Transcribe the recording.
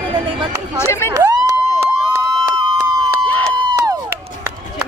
And then they let the cars Jimin.